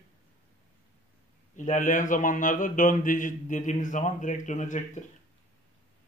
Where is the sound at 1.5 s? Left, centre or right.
Left.